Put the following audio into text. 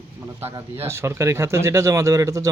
মানে টাকা দিয়ে। সরকারি খাতে যেটা জমা দেওয়ার এটা তো।